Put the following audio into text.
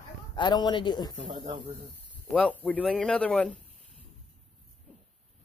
I don't want to do... Well, we're doing another one.